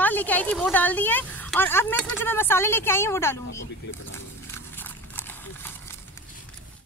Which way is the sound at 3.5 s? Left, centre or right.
Left.